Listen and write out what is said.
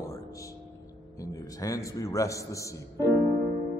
In whose hands we rest this evening.